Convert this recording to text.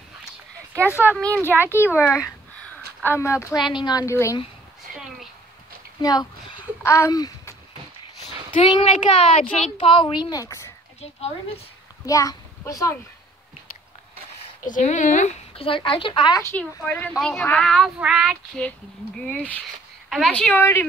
Guess what me and Jackie were planning on doing? Scaring me. No. Doing like a Jake Paul remix. A Jake Paul remix? Yeah. What song? Is it really? Because I actually already been thinking about. Fried chicken dish. I've actually already.